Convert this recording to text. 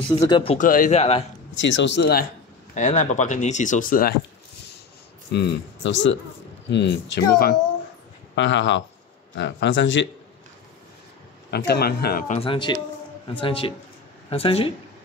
是这个扑克一下来，一起收拾来，哎，来，爸爸跟你一起收拾来，收拾，全部放，放好好，啊，放上去，放个忙哈，放上去，放上去，放上去。